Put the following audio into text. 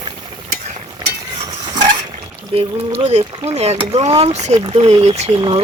বেগুনগুলো দেখুন একদম সেদ্ধ হয়ে গেছে, নরম।